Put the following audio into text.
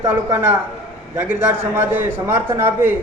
તાલુકાના જાગીરદાર સમાજે સમર્થન આપી.